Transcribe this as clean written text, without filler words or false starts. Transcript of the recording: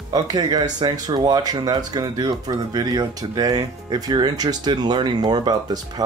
Okay guys, thanks for watching. That's going to do it for the video today. If you're interested in learning more about this